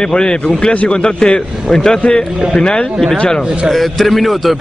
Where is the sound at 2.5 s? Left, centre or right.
Left.